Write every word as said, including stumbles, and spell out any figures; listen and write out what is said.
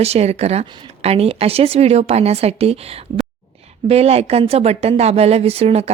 Share करा आणि असेच व्हिडिओ पाहण्यासाठी बेल आयकनचं बटन दाबायला विसरू नका.